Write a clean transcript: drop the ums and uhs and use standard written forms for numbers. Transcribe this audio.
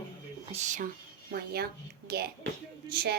Aşamaya geçelim.